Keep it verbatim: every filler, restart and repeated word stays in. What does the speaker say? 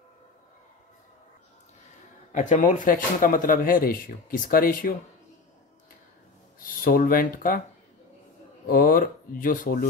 अच्छा, mole fraction का मतलब है रेशियो। किसका रेशियो? सोलवेंट का और जो सोल्यूट।